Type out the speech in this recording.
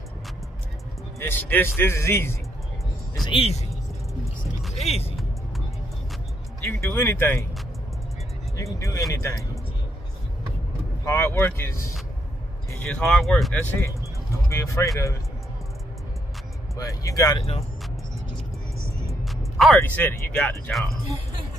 This is easy. It's easy. It's easy. You can do anything. You can do anything. Hard work is just hard work. That's it. Don't be afraid of it. But you got it though. I already said it. You got the job.